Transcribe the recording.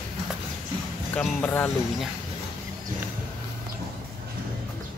Camera lùi nha.